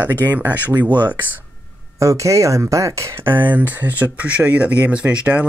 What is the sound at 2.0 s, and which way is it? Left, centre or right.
Speech, right.